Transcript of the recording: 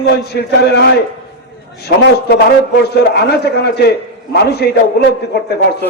শিলচরে নয়, সমস্ত ভারতবর্ষের আনাচে কানাচে মানুষ এটা উপলব্ধি করতে পারছে।